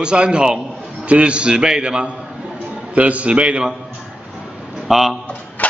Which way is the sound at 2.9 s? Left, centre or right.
Right.